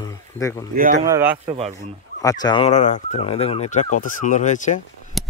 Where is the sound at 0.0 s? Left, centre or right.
Centre.